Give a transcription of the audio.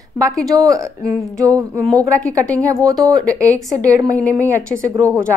बाकी जो मोगरा की कटिंग है वो तो 1 से 1.5 महीने में ही अच्छे से ग्रो हो जाती।